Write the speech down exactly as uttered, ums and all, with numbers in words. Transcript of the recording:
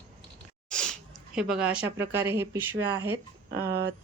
हे बघा, अशा प्रकारे हे पिशव्या आहेत.